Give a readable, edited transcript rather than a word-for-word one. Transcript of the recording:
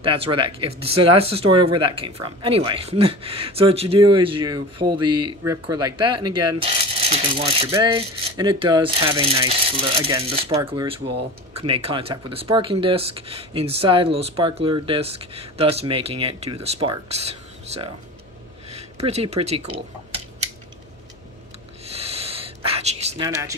That's where that, if so that's the story of where that came from. Anyway, so what you do is you pull the ripcord like that, and again, you can launch your bay, and it does have a nice, again, the sparklers will make contact with the sparking disc inside a little sparkler disc, thus making it do the sparks. So, pretty, pretty cool. Ah, jeez, now I actually